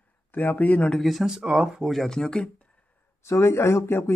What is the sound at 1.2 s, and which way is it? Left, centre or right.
Speech, centre.